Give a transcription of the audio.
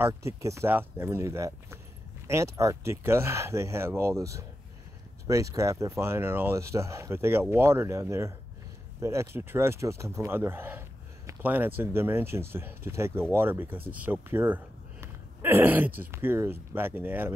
Arctica South, never knew that. Antarctica, they have all this spacecraft they're flying and all this stuff, but they got water down there that extraterrestrials come from other planets and dimensions to take the water because it's so pure. It's as pure as back in the Adam.